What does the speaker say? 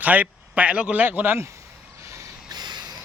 ใครแปะรถคนแรกคนนั้น